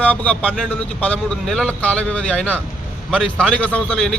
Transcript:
దాదాపుగా 12 నుంచి 13 నెలల కాల వ్యవధి అయినా మరి స్థానిక సంస్థల ఎన్నికలు.